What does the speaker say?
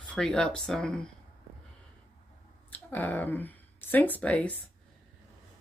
Free up some sink space.